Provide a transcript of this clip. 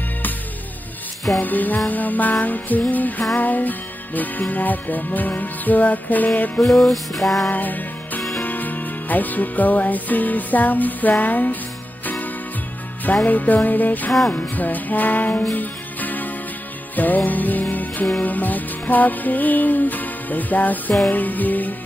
Standing on a mountain high, looking at the moon through a clear blue sky. I should go and see some friends, but they don't need comprehend. Don't need too much talking without saying.